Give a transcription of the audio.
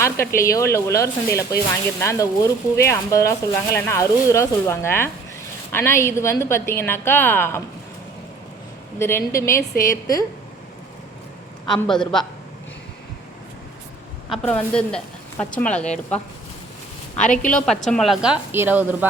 மார்க்கெட்லேயோ இல்லை உழவர் சந்தையில் போய் வாங்கியிருந்தா அந்த ஒரு பூவே 50 ரூபா சொல்லுவாங்க, இல்லைன்னா 60 ரூபா சொல்லுவாங்க. ஆனால் இது வந்து பார்த்திங்கனாக்கா இது ரெண்டுமே சேர்த்து 50 ரூபா. அப்புறம் வந்து இந்த பச்சை மிளகா எடுப்பா, அரை கிலோ பச்சை மிளகா 20 ரூபா.